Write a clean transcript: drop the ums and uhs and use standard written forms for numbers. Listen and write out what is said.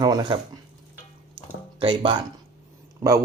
เฮานะครับ ไก่บ้าน บ่าว